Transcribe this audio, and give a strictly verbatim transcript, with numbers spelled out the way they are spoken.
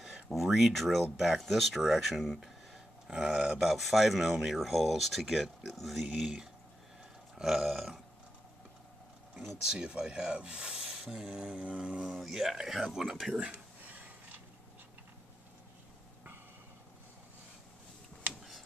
Re-drilled back this direction, uh, about five millimeter holes to get the, uh, let's see if I have, uh, yeah, I have one up here.